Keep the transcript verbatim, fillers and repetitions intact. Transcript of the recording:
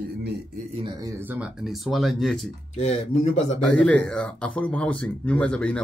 Ni ina, inasema ni swala nyeti. Eh, nyumba za bei Ah, ile uh, affordable housing, nyumba za bei.